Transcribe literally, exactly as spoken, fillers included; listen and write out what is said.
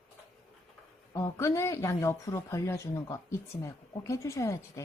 어, 끈을 양 옆으로 벌려주는 거 잊지 말고 꼭 해주셔야지 돼요.